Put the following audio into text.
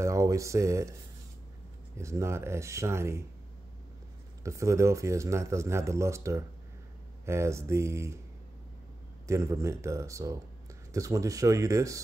I always said, is not as shiny. The Philadelphia doesn't have the luster as the Denver Mint does. So just wanted to show you this.